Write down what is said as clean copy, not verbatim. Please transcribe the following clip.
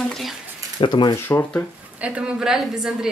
Смотри. Это мои шорты. Это мы брали без Андрея.